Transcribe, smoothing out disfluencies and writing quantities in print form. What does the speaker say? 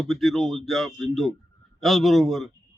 Row उद्या बिंदोक. त्याचबरोबर.